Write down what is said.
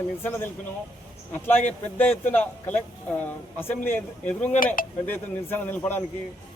నిరసన తెలిపినాము. అట్లాగే పెద్ద ఎత్తున అసెంబ్లీ ఎదురుగానే పెద్ద ఎత్తున నిరసన నిలపడానికి.